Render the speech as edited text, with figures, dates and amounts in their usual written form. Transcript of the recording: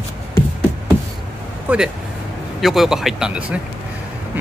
これで横横入ったんですね。